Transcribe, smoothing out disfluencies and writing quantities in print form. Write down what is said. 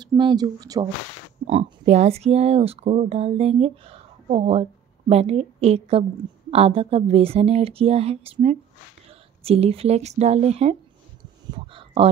उसमें जो चॉप प्याज किया है उसको डाल देंगे। और मैंने एक कप आधा कप बेसन ऐड किया है, इसमें चिली फ्लेक्स डाले हैं। और।